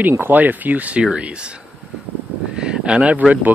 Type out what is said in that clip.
Reading quite a few series, and I've read books.